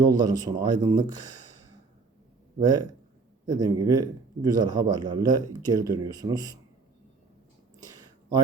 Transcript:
Yolların sonu aydınlık ve dediğim gibi güzel haberlerle geri dönüyorsunuz.